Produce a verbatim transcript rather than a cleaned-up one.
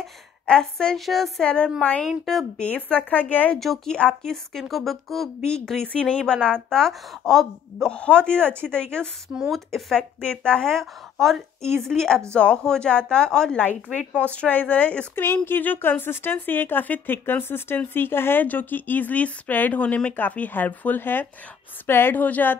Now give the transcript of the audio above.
Essential ceramide base रखा गया है जो कि आपकी स्किन को बिल्कुल भी ग्रीसी नहीं बनाता और बहुत ही अच्छी तरीके से स्मूथ इफेक्ट देता है और ईजिली एब्जॉर्ब हो जाता है और light weight moisturiser है। इस क्रीम की जो कंसिस्टेंसी है काफ़ी थिक कंसिस्टेंसी का है जो कि ईजिली स्प्रेड होने में काफ़ी हेल्पफुल है, स्प्रेड हो जाता।